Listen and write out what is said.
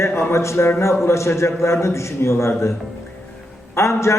Amaçlarına ulaşacaklarını düşünüyorlardı. Ancak